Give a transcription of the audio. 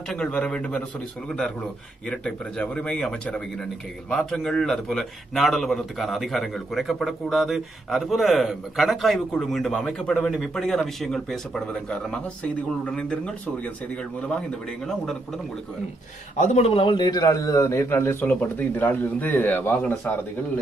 மாற்றங்கள் வர வேண்டும் என்று சொல்லி சொல்கின்றார்களோ, இரட்டை பிரஜா உரிமை, அமைச்சரவையின் எண்ணிக்கையில் மாற்றங்கள், அதுபோல நாடாளுமன்றத்துக்கான அதிகாரங்கள் குறைக்கப்படக்கூடாது, அதுபோல கணக்காய்வு குழு மீண்டும் அமைக்கப்பட வேண்டும், இப்படியான விஷயங்கள் பேசப்படுவதன் காரணமாக செய்திகளுடன் இணைந்திருங்கள். சூரியன் செய்திகள் மூலமாக இந்த விடயங்கள்லாம் உடனுக்குடன் உங்களுக்கு வரும். அது மட்டும் இல்லாமல் நேற்று நாளிலே சொல்லப்பட்டது, இந்த நாளிலிருந்து வாகன சாரதிகள்